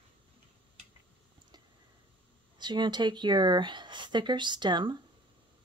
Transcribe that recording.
So you're going to take your thicker stem.